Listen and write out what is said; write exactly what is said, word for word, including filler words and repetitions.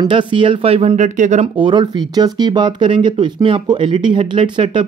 Honda C L five hundred के अगर हम ओवरऑल फीचर्स की बात करेंगे तो इसमें आपको L E D headlight setup.